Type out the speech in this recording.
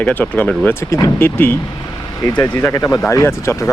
চট্টগ্রামে রয়েছে, কিন্তু এটি এই যে জায়গাটা আমরা দাঁড়িয়ে আছি চট্টগ্রাম।